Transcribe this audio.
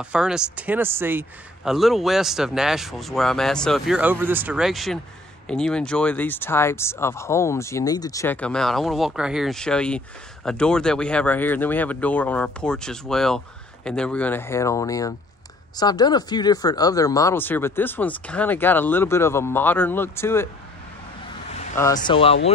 Furnace, Tennessee, a little west of Nashville is where I'm at. So if you're over this direction and you enjoy these types of homes, you need to check them out. I want to walk right here and show you a door that we have right here, and then we have a door on our porch as well, and then we're going to head on in. So I've done a few different of their models here, but this one's kind of got a little bit of a modern look to it. So I wanted